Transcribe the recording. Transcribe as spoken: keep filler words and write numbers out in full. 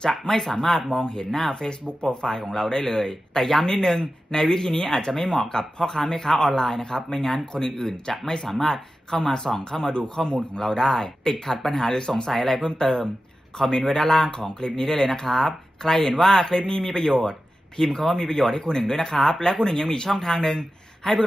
จะไม่สามารถมองเห็นหน้า Facebook Profile ของเราได้เลย แต่ย้ำนิดนึง ในวิธีนี้อาจจะไม่เหมาะกับพ่อค้าแม่ค้าออนไลน์นะครับ ไม่งั้นคนอื่นๆ จะไม่สามารถเข้ามาส่องเข้ามาดูข้อมูลของเราได้ ติดขัดปัญหาหรือสงสัยอะไรเพิ่มเติม คอมเมนต์ไว้ด้านล่างของคลิปนี้ได้เลยนะครับ ใครเห็นว่าคลิปนี้มีประโยชน์ พิมพ์คำว่ามีประโยชน์ให้คุณหนึ่งด้วยนะครับ และคุณหนึ่งยังมีช่องทางหนึ่งให้พวก